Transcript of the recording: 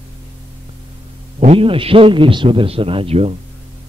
Ognuno sceglie il suo personaggio.